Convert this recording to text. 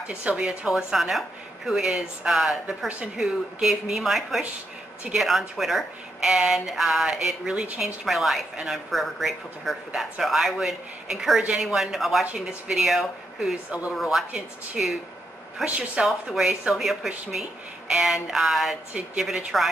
To Silvia Tolisano, who is the person who gave me my push to get on Twitter, and it really changed my life, and I'm forever grateful to her for that. So I would encourage anyone watching this video who's a little reluctant to push yourself the way Silvia pushed me, and to give it a try.